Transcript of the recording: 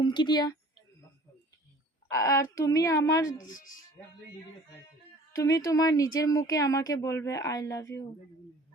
হুমকি দিয়া। আর তুমি তোমার নিজের মুখে আমাকে বলবে I love you.